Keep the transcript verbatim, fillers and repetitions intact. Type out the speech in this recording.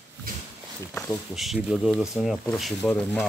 Toliko šiblja, dobro da sam ja prošao barem malo.